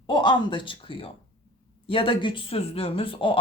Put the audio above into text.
O anda çıkıyor. Ya da güçsüzlüğümüz o